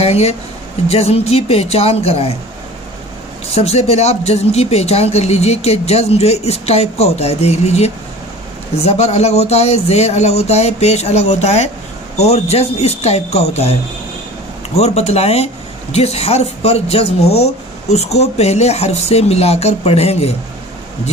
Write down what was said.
आएंगे जज़्म की पहचान कराएं। सबसे पहले आप जज़्म की पहचान कर लीजिए कि जज़्म जो है इस टाइप का होता है। देख लीजिए, ज़बर अलग होता है, ज़ेर अलग होता है, पेश अलग होता है और जज़्म इस टाइप का होता है। और बतलाएं जिस हर्फ पर जज़्म हो उसको पहले हर्फ से मिलाकर पढ़ेंगे।